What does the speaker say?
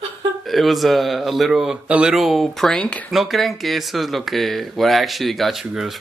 It was a little prank. No crean que eso es lo que what I actually got you girls.